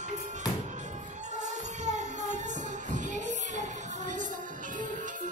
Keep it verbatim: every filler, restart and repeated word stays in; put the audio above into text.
Hardasan, hardasan,